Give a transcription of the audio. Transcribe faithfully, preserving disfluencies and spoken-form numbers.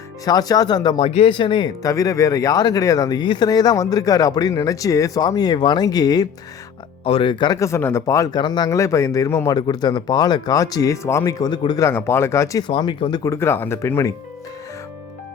சாட்சாத் அந்த மகேசனே தவிர வேற யாரும் கிடையாது, அந்த ஈசனே தான் வந்திருக்காரு அப்படின்னு நினச்சி சுவாமியை வணங்கி அவர் கறக்க சொன்ன அந்த பால் கறந்தாங்களே, இப்போ இந்த எரும மாடு கொடுத்த அந்த பாலை காய்ச்சி சுவாமிக்கு வந்து கொடுக்குறாங்க. பாலை காய்ச்சி சுவாமிக்கு வந்து கொடுக்குறா அந்த பெண்மணி.